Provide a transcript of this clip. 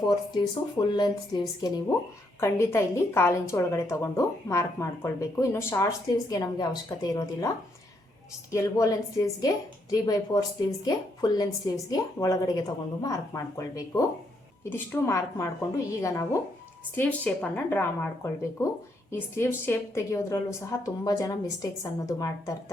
4 sleeves, full length ಸ್ಲೀವ್ಸ್ಗೆ ನೀವು ಖಂಡಿತ ಇಲ್ಲಿ 1/4 ಇಂಚು ಒಳಗಡೆ ತಗೊಂಡು ಮಾರ್ಕ್ ಮಾಡ್ಕೊಳ್ಬೇಕು. ಇನ್ನು ಶಾರ್ಟ್ ಸ್ಲೀವ್ಸ್ಗೆ ನಮಗೆ ಅವಶ್ಯಕತೆ ಇರೋದಿಲ್ಲ. ಎಲ್ಬೋ ಲೆಂತ್ ಸ್ಲೀವ್ಸ್ಗೆ, 3/4 ಸ್ಲೀವ್ಸ್ಗೆ, ಫುಲ್ ಲೆಂತ್ ಸ್ಲೀವ್ಸ್ಗೆ ಒಳಗಡೆಗೆ ತಗೊಂಡು ಮಾರ್ಕ್ ಮಾಡ್ಕೊಳ್ಬೇಕು. ಇದಿಷ್ಟು ಮಾರ್ಕ್ ಮಾಡಿಕೊಂಡು ಈಗ ನಾವು ಸ್ಲೀವ್ ಶೇಪನ್ನು ಡ್ರಾ ಮಾಡ್ಕೊಳ್ಬೇಕು. ಈ ಸ್ಲೀವ್ ಶೇಪ್ ತೆಗೆಯೋದ್ರಲ್ಲೂ ಸಹ ತುಂಬ ಜನ ಮಿಸ್ಟೇಕ್ಸ್ ಅನ್ನೋದು ಮಾಡ್ತಾ ಇರ್ತಾರೆ.